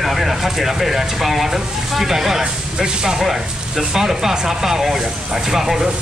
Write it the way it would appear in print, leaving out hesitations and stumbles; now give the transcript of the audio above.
啦免啦，较济人买来，100块落，100块来，买100块来，两包就100、300、5呀，来100块落。